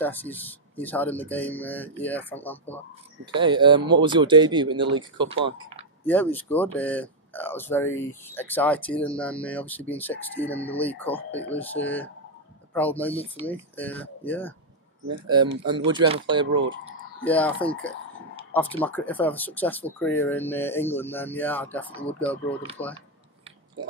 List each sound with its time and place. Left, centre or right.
0.0 s speech: centre
3.3 s speech: centre
6.0 s speech: centre
15.2 s speech: centre
16.5 s speech: right
17.2 s speech: centre
22.8 s speech: left